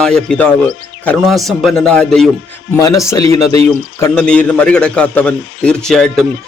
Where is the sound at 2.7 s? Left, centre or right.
Centre.